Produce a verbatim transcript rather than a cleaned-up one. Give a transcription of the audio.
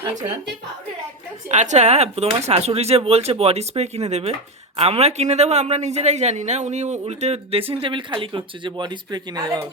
আচ্ছা। তিনটে পাউডার একদম শেষ। আচ্ছা, তোমার শাশুড়ি যে বলছে বডি স্প্রে কিনে দেবে, আমরা কিনে দেবো আমরা নিজেরাই জানি না, উনি উল্টে ড্রেসিং টেবিল খালি করছে যে বডি স্প্রে কিনে দেওয়া।